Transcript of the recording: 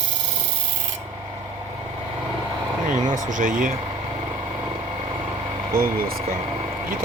Ну і у нас вже є полоска. І